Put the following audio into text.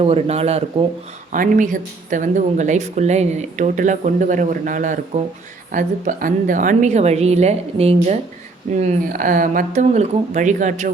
ஒரு நாளாக இருக்கும். ஆன்மீகத்தை வந்து உங்கள் லைஃப்குள்ளே டோட்டலாக கொண்டு வர ஒரு நாளாக இருக்கும். அது அந்த ஆன்மீக வழியில் நீங்கள் மற்றவங்களுக்கும் வழிகாட்டுற.